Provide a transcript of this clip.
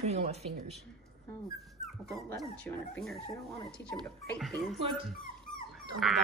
Chewing on my fingers. Oh, well, don't let him chew on your fingers. You don't want to teach him to bite things. What?